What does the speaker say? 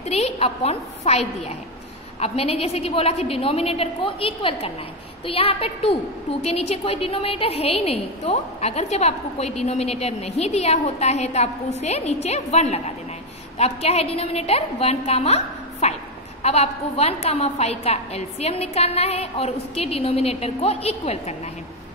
3/5 दिया है। अब मैंने जैसे कि बोला कि डिनोमिनेटर को इक्वल करना है, तो यहाँ पे 2 के नीचे कोई डिनोमिनेटर है ही नहीं, तो अगर जब आपको कोई डिनोमिनेटर नहीं दिया होता है तो आपको उसे नीचे 1 लगा देना है। तो अब क्या है डिनोमिनेटर 1, 5। अब आपको 1, 5 का एलसीएम निकालना है और उसके डिनोमिनेटर को इक्वल करना है।